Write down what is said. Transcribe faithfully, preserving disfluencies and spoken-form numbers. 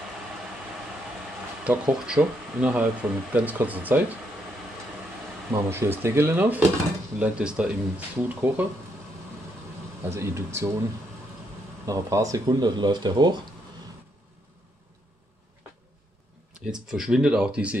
Da kocht schon innerhalb von ganz kurzer Zeit. Machen wir schön das Deckel auf und lassen das da im Sud kochen. Also Induktion. Nach ein paar Sekunden läuft er hoch. Jetzt verschwindet auch diese